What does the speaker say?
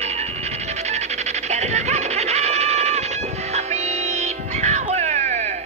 Puppy power!